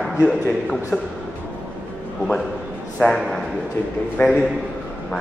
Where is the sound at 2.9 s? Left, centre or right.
Centre.